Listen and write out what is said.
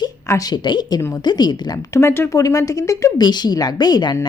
আর সেটাই এর মধ্যে দিয়ে দিলাম। টমেটোর পরিমাণটা কিন্তু একটু বেশিই লাগবে এই রান্না।